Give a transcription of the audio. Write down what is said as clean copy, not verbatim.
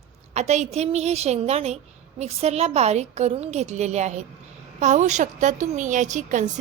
आता इथे मी हे शेंगदाणे मिक्सरला बारीक करून घेतलेले आहेत. पाहू शकता तुम्ही याची.